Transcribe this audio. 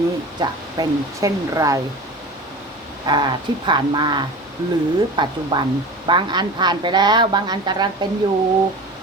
จะเป็นเช่นไร ที่ผ่านมาหรือปัจจุบัน บางอันผ่านไปแล้ว บางอันกำลังเป็นอยู่